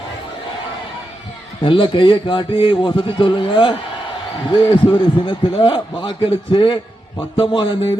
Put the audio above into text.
நல்ல கையை காட்டி வசதி சொல்லுங்க. உதயசூரிய சின்னத்துல வாக்களிச்சு 19ஆம் தேதி.